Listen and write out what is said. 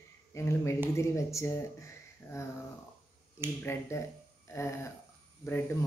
ഞങ്ങൾ മെഴുകുതിരി വച്ച് ഈ ബ്രെഡ്.